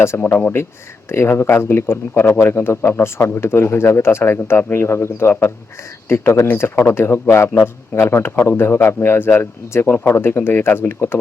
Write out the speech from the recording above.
আছে মোটামুটি। তো এইভাবে কাজগুলি করবেন, করার পরে কিন্তু আপনার শর্ট ভিডিও তৈরি হয়ে যাবে। তাছাড়া কিন্তু আপনি এইভাবে কিন্তু আপনার টিকটকের নিচের ফটো দিয়ে হোক বা আপনার গার্লফ্রেন্ডের ফটো দিয়ে হোক, আপনি যার যে কোনো ফটো দিয়ে কিন্তু এই কাজগুলি করতে।